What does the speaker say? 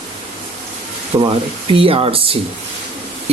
তোমার পিআরসি।